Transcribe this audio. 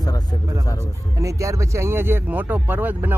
સરસ છે, બધું સારું વસ્તુ. અને ત્યાર પછી અહીંયા જે એક મોટો પર્વત બનાવવામાં.